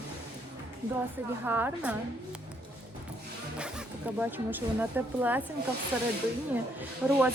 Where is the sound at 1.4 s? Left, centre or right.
Centre.